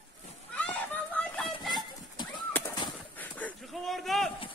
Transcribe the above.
Ay vallahi gördüm. Çıkın oradan.